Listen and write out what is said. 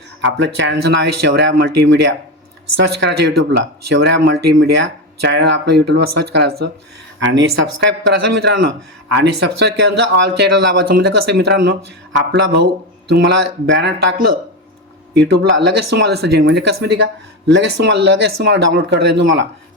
आपलं चॅनलचं नाव आहे Shaurya multimedia. Search करायचं यूट्यूबला, शौर्या मल्टीमीडिया चॅनल आपलं यूट्यूबला सर्च करायचं आणि सबस्क्राईब करायचं मित्रांनो. आणि सबस्क्राईब केल्यानंतर ऑल चॅनल दाबायचं. म्हणजे कसं आहे मित्रांनो, आपला भाऊ तुम्हाला बॅनर टाकलं यूट्यूबला, लगेच तुम्हाला असं म्हणजे कसं माहिती का, लगेच तुम्हाला डाउनलोड करता येईल तुम्हाला.